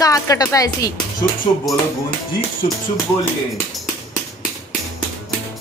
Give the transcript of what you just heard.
का हाथ कटता ऐसी। शुभ शुभ बोलो गूंज जी, शुभ शुभ बोलिए।